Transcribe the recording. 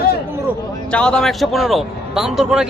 চাওয়া দাম 115। দাম দর করা।